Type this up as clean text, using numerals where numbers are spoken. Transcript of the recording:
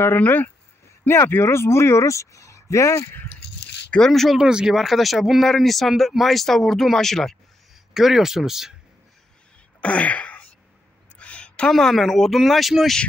Ne yapıyoruz? Vuruyoruz ve görmüş olduğunuz gibi arkadaşlar bunları Nisan'da, Mayıs'ta vurduğum aşılar. Görüyorsunuz. Tamamen odunlaşmış.